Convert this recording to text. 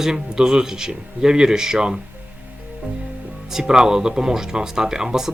До зустрічі! Я вірю, що ці правила допоможуть вам стати амбасадором.